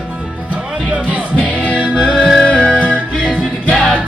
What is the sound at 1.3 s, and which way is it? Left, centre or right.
Music, left.